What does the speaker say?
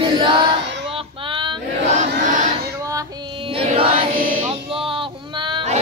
Bismillahirrahmanirrahim. Allahumma.